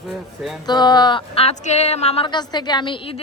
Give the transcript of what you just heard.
তো আজকে মামার কাছ থেকে আমি ঈদ।